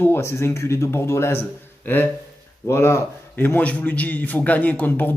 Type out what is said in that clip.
À ces enculés de Bordelaises. Hein, voilà. Et moi, je vous le dis, il faut gagner contre Bordeaux.